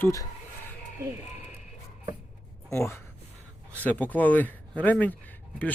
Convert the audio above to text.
Тут. О, все, поклали ремінь. Більш.